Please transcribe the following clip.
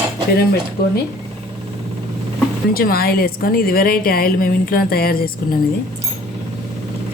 పెనం పెట్టుకొని కొంచెం ఆయిల్ వేసుకొని, ఇది వెరైటీ ఆయిల్ మేము ఇంట్లోనే తయారు చేసుకున్నాం ఇది.